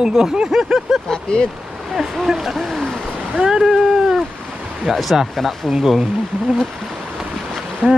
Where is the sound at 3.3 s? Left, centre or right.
Centre.